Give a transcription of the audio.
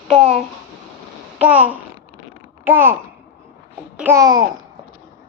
G G G G.